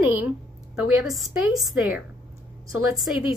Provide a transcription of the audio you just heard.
But we have a space there. So let's say these.